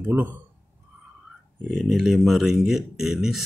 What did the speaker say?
Ini RM5, ini.